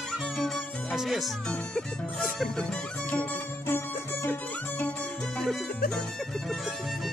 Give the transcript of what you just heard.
Así es.